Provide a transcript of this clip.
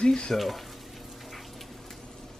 So.